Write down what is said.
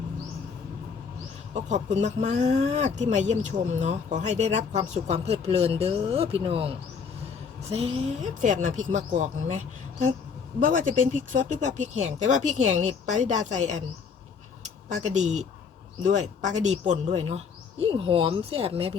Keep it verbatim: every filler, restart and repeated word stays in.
ก็ขอบคุณมาก ๆ ที่มาเยี่ยมชมเนาะขอให้ได้รับความสุขความเพลิดเพลินเด้อพี่น้อง แซ่บแซ่บนะพริกมะกอกเห็นไหมทั้งไม่ว่าจะเป็นพริกสดหรือว่าพริกแห้งแต่ว่าพริกแห้งนี่ปาริดาใส่อัน ปลากระดี ด้วยปลากระดีป่นด้วยเนาะยิ่งหอมแซ่บไหม